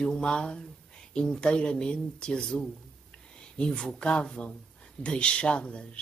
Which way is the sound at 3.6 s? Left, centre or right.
Centre.